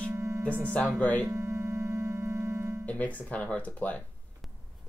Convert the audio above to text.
It doesn't sound great. It makes it kind of hard to play.